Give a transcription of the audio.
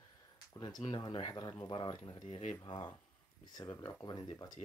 كنا نتمنى انه يحضر هذه المباراة ولكن غادي يغيبها بسبب العقوبة الانضباطيه.